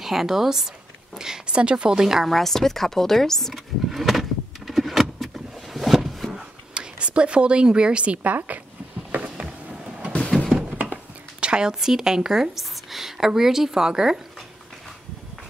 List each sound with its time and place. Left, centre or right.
0.0 s a woman's voice: centre; by 2.0 s right
2.0 s a woman's voice: centre
2.2 s speech: centre
3.5 s vehicle: centre
5.2 s a sound: centre
6.7 s speech: right
8.5 s speech: right
9.1 s a sound: right
11.4 s speech: centre